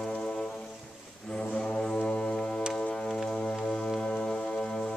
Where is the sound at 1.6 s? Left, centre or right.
Centre.